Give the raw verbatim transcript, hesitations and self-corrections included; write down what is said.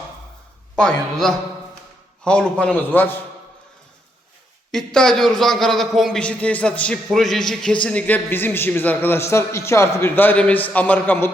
Banyoda da havlu panımız var. İddia ediyoruz, Ankara'da kombi işi, tesisat işi, proje işi kesinlikle bizim işimiz arkadaşlar. iki artı bir dairemiz Amerikan.